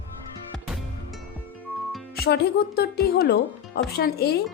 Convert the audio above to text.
সঠিক উত্তরটি হল অপশান এ।